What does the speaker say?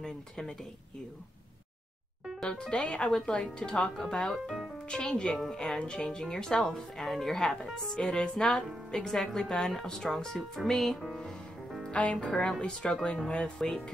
Intimidate you. So today I would like to talk about changing and changing yourself and your habits. It has not exactly been a strong suit for me. I am currently struggling with weight.